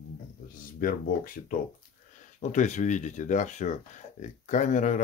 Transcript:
Sberbox топ. Ну, то есть вы видите, да, все. И камеры.